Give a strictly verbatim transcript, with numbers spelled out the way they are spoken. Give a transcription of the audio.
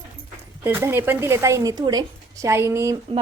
तर धने पण दिले ताईंनी थोडे. आईनी.